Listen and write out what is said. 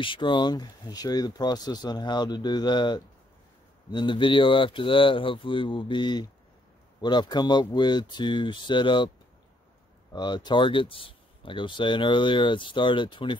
Restrung and show you the process on how to do that. And then the video after that hopefully will be what I've come up with to set up targets. Like I was saying earlier, it started at